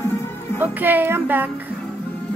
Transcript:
Okay, I'm back.